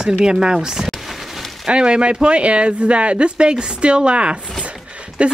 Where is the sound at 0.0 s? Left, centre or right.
Centre.